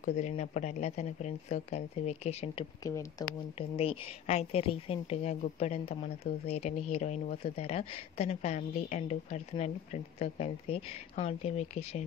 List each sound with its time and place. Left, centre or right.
0.0 s speech: left
2.8 s speech: centre
3.5 s speech: left